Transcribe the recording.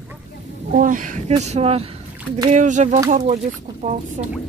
Ой, кошмар. Грей уже в огороде скупался.